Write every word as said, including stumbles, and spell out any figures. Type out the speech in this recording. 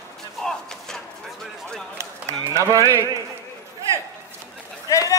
Number eight.